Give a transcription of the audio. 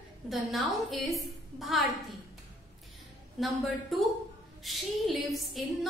The noun is Bharti. Number 2, she lives in